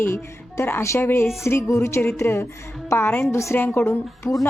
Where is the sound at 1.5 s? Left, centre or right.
Left.